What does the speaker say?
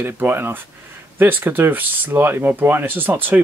Get it bright enough. This could do with slightly more brightness. It's not too